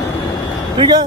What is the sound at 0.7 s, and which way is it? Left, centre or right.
Speech, centre.